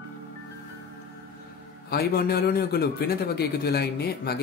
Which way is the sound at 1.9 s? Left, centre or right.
Left.